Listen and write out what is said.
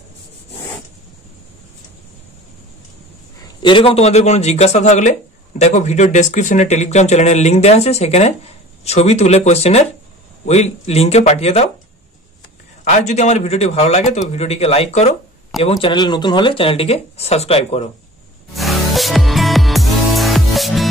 এরকম তোমাদের কোনো জিজ্ঞাসা থাকলে দেখো ভিডিও ডেসক্রিপশনে টেলিগ্রাম চ্যানেলের লিঙ্ক দেওয়া আছে, সেখানে ছবি তুলে কোশ্চেনের ওই লিঙ্কে পাঠিয়ে দাও। আর যদি আমার ভিডিওটি ভালো লাগে তো ভিডিওটিকে লাইক করো এবং চ্যানেলে নতুন হলে চ্যানেলটিকে সাবস্ক্রাইব করো।